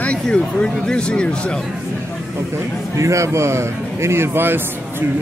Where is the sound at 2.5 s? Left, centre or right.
Right.